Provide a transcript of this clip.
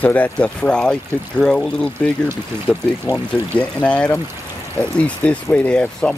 So that the fry could grow a little bigger because the big ones are getting at them. At least this way they have some.